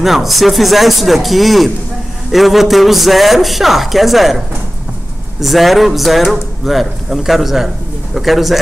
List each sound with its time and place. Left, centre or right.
0.0 s speech: centre
5.4 s speech: centre